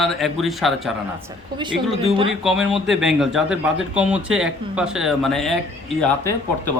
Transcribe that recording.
1 ভরি 4.5 আনা। আচ্ছা, খুবই সুন্দর। এগুলো 2 ভরির কমের মধ্যে ব্যাঙ্গেল, যাদের বাজেট কম হচ্ছে এক পাশে মানে এক হাতে পড়তে পারবে।